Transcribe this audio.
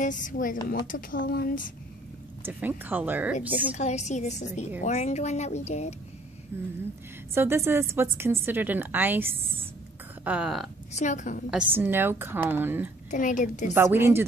This with multiple ones. Different colors. With different colors. See, this is the orange one that we did. So this is what's considered an ice snow cone. A snow cone. Then I did this But we didn't do